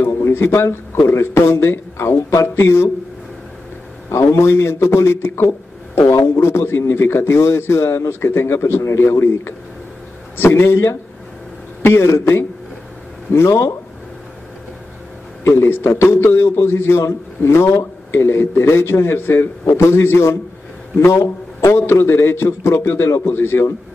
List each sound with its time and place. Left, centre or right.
0.3 s speech: left
2.5 s speech: left
4.1 s speech: left
5.9 s speech: left
13.3 s speech: left
15.4 s speech: left
19.6 s speech: left
23.2 s a man's voice: left